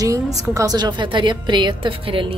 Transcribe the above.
Jeans com calça de alfaiataria preta, ficaria lindo.